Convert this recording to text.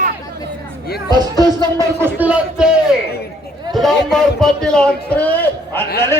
35 number कुस्ती लागते. दिगंबर पाटील अंत्रे. आणि ललित.